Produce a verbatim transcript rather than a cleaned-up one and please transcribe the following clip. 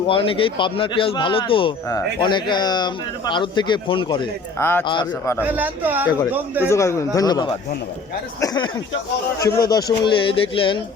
অনেকেই পাবনার পেঁয়াজ ভালো তো, হ্যাঁ। অনেক আড়ত থেকে ফোন করে। আর আচ্ছা আচ্ছা, পাঠাবো। এ করে তো যোগাযোগ করুন। ধন্যবাদ। ধন্যবাদ, ধন্যবাদ। সুপ্রিয় দর্শক মণ্ডলী, এই দেখলেন।